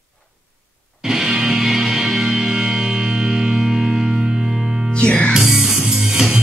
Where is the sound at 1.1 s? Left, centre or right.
Centre.